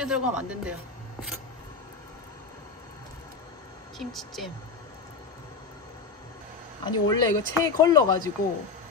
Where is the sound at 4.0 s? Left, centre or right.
Centre.